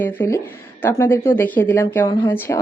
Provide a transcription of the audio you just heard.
ফেলি। তো আপনাদেরকেও দেখিয়ে দিলাম কেমন হয়েছে।